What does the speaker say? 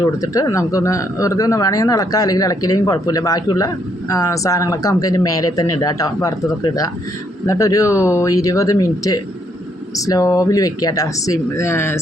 കൊടുത്തിട്ട് നമുക്കൊന്ന് വെറുതെ ഒന്ന് വേണമെങ്കിൽ ഒന്ന് ഇളക്കാം, അല്ലെങ്കിൽ ഇളക്കിയില്ലെങ്കിൽ കുഴപ്പമില്ല. ബാക്കിയുള്ള സാധനങ്ങളൊക്കെ നമുക്കതിന്റെ മേലെ തന്നെ ഇടാം കേട്ടോ, വറുത്തതൊക്കെ ഇടുക. എന്നിട്ടൊരു 20 മിനിറ്റ് സ്ലോവിൽ വെക്കുക കേട്ടോ.